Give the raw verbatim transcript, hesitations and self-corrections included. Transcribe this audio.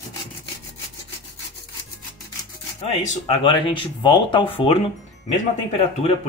Então é isso, agora a gente volta ao forno, mesma temperatura por